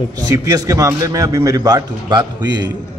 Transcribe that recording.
CPS के मामले में अभी मेरी बात हुई।